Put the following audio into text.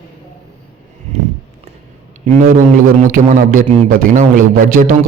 இன்னொரு உங்களுக்கு ஒரு முக்கியமான அப்டேட்னு பார்த்தீங்கன்னா, உங்களுக்கு பட்ஜெட்டும்.